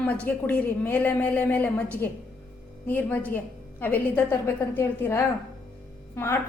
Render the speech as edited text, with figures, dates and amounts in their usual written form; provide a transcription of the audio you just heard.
ಮಜ್ಜಿಗೆ ಕುಡೀರಿ. ಮೇಲೆ ಮೇಲೆ ಮೇಲೆ ಮಜ್ಜಿಗೆ, ನೀರು ಮಜ್ಜಿಗೆ ಅವೆಲ್ಲಿದ್ದ ತರಬೇಕಂತ ಹೇಳ್ತೀರಾ? ಮಾಡ್ಕೊಂಡು.